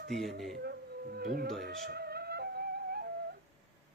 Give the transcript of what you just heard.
Diyeni bul da yaşa.